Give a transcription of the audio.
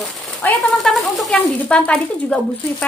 Oh ya teman-teman, untuk yang di depan tadi itu juga busui.